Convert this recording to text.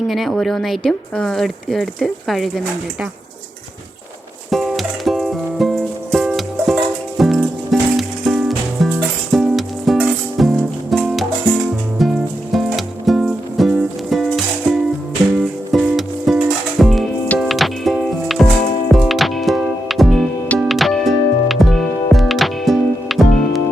ഇങ്ങനെ ഓരോന്നായിട്ടും എടുത്ത് എടുത്ത് കഴുകുന്നുണ്ട് കേട്ടോ.